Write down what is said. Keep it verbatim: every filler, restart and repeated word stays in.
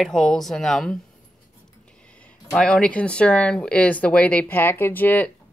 Holes in them. My only concern is the way they package it.